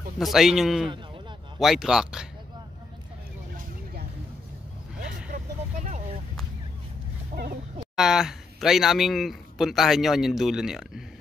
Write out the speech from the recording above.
Tapos ayun yung White Rock. Try naming puntahan yon, yung dulo na yon.